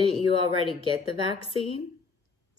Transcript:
Didn't you already get the vaccine?